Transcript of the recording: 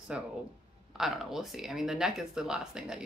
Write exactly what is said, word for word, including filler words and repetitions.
So I don't know, we'll see. I mean, the neck is the last thing that you